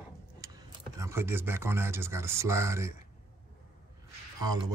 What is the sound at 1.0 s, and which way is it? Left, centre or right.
Speech, centre.